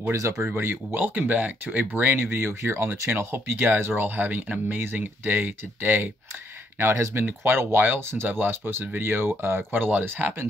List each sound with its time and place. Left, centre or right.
0.1 s speech: right
0.6 s speech: right
2.3 s speech: right